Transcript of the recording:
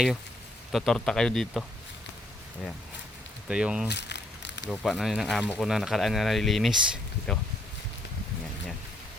Kayo, totorta kayo dito. Ayan. Ito yung lupa na ng amo ko na nakaraan na nalilinis. Ito. Ayan, yan.